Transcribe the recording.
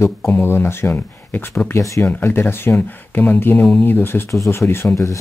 Como donación, expropiación, alteración, que mantiene unidos estos dos horizontes de.